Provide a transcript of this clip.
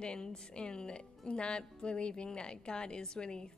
And not believing that God is really